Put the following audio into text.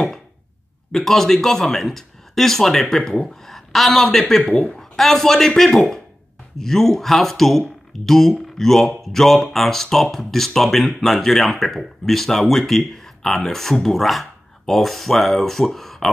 Because the government is for the people and of the people and for the people. You have to do your job and stop disturbing Nigerian people. Mr. Wike and Fubara of